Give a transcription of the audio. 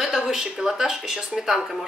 Это высший пилотаж, еще сметанкой можно.